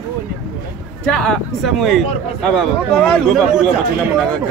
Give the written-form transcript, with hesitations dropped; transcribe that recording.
Taa somewhere avava ndopaburuka patona munhu.